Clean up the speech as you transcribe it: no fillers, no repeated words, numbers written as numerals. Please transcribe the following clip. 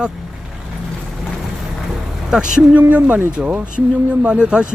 딱 16년 만이죠. 16년 만에 다시.